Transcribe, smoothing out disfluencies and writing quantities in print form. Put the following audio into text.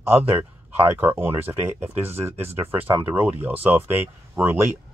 Other HiCar owners if this is their first time at the rodeo. So if they relate